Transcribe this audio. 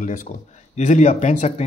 Less को। Easily आप पहन सकते हैं।